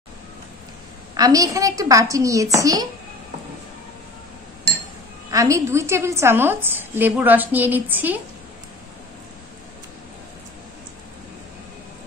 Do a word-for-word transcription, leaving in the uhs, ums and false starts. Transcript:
আমি এখানে একটা বাটি নিয়েছি। আমি দুই টেবিল চামচ লেবুর রস নিয়ে নিচ্ছি।